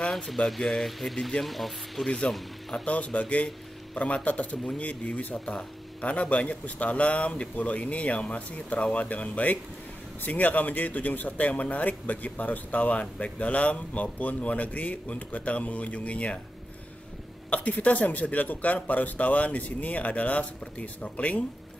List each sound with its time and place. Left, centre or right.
0.6 s speech: centre
0.8 s speech: centre
2.0 s speech: left
17.5 s speech: left